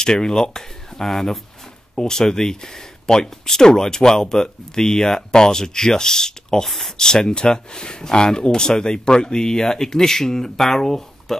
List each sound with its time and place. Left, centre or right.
0.0 s speech: left; by 1.4 s centre
2.0 s speech: centre